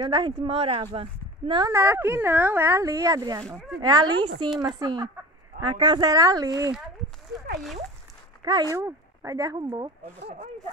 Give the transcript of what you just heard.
Onde a gente morava. Não, não era aqui não, é ali, Adriano. É ali em cima, assim. A casa era ali. Caiu? Caiu, aí derrubou.